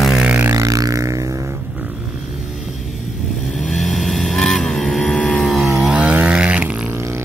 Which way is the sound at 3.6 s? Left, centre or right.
Centre.